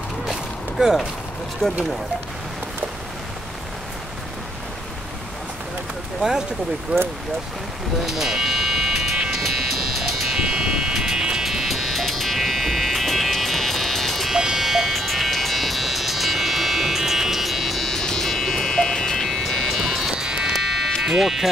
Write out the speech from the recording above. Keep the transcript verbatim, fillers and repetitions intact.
Good. That's good to know. Plastic will be great. Yes, thank you very much. More.